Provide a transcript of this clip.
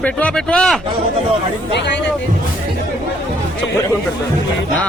पेटवा पेटवा. हा.